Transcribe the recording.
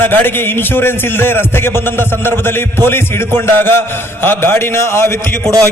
ಗಾಡಿಗೆ ಇನ್ಶೂರೆನ್ಸ್ ಇಲ್ಲದೆ ರಸ್ತೆಗೆ ಬಂದಂತ ಸಂದರ್ಭದಲ್ಲಿ ಪೊಲೀಸ್ ಹಿಡ್ಕೊಂಡಾಗ ಆ ಗಾಡಿನ ಆ ವ್ಯಕ್ತಿಗೆ ಕೊಡೋ.